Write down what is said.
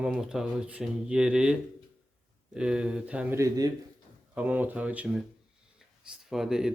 Hamam otağı üçün yeri təmir edib hamam otağı kimi istifadə.